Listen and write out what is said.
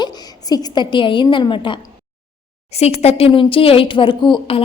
6:30 అయ్యిందనమాట. 6:30 నుంచి 8 వరకు అలా.